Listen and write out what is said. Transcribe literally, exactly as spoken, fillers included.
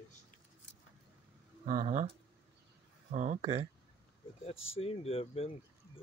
Uh-huh. Oh, okay. But that seemed to have been.